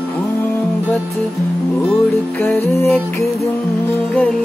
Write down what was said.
मोहब्बत उड़ कर एक दिन।